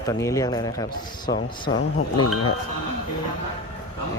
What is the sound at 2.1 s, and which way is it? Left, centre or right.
Speech, left.